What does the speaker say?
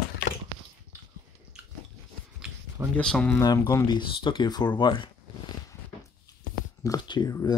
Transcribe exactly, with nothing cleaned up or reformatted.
I guess I'm, I'm gonna be stuck here for a while. Got here.